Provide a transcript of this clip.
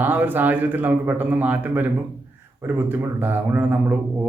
ആ ഒരു സാഹചര്യത്തിൽ നമുക്ക് പെട്ടെന്ന് മാറ്റം വരുമ്പം ഒരു ബുദ്ധിമുട്ടുണ്ടാകും. അതുകൊണ്ടാണ് നമ്മൾ.